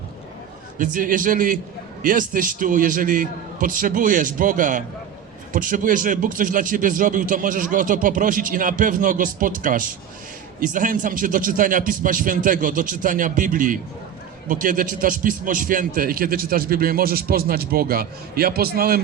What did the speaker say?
Więc jeżeli jesteś tu, jeżeli potrzebujesz Boga, potrzebujesz, żeby Bóg coś dla ciebie zrobił, to możesz Go o to poprosić i na pewno Go spotkasz. I zachęcam cię do czytania Pisma Świętego, do czytania Biblii, bo kiedy czytasz Pismo Święte i kiedy czytasz Biblię, możesz poznać Boga. Ja poznałem